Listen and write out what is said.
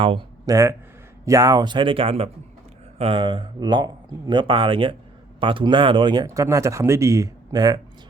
วนะฮะ ยาวใช้ในการแบบ เลาะเนื้อปลาอะไรเงี้ยปลาทูน่าหรืออะไรเงี้ยก็น่าจะทำได้ดีนะฮะ